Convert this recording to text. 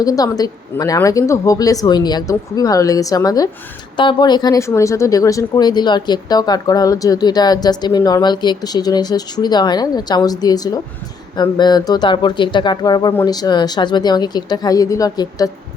কিন্তু আমাদের মানে আমরা কিন্তু হোপলেস হইনি, একদম খুবই ভালো লেগেছে আমাদের। তারপর এখানে সুমনিষা তো ডেকোরেশন করে দিল, আর কেকটাও কাট করা হলো। যেহেতু এটা জাস্ট এমনি নর্মাল কেক, তো সেই জন্য এসে ছুরি দেওয়া হয় না, চামচ দিয়েছিল। তো তারপর কেকটা কাট করার পর মনীষা সাজবাদি আমাকে কেকটা খাইয়ে দিল, আর কেকটা।